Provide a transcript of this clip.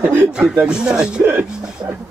И так далее.